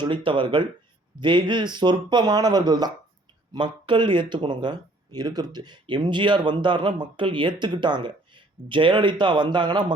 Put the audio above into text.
ஜொலித்தவர்கள் வெகு சொற்பமானவர்கள் தான். மக்கள் ஏற்றுக்கணுங்க இருக்கிறது. எம்ஜிஆர் வந்தார்னா மக்கள் ஏற்றுக்கிட்டாங்க. ஜெயலலிதா வந்தாங்கன்னா.